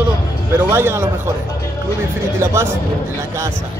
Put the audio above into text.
Pero vayan a los mejores. Club Infinity La Paz, en la casa.